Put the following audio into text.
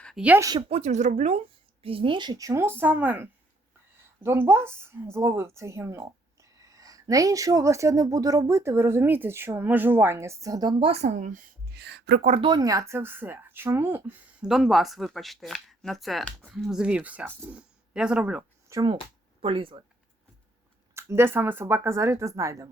Я ще потім зроблю пізніше, чому саме Донбас зловив це гімно. На інші області я не буду робити, ви розумієте, що межування з Донбасом, прикордоння, це все. Чому Донбас, вибачте, на це звівся? Я зроблю. Чому полізли? Де саме собака зарита, знайдемо.